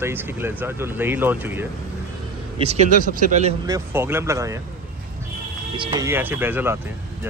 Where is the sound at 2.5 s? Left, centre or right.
Centre.